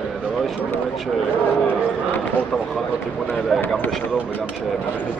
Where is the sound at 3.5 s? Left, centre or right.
Centre.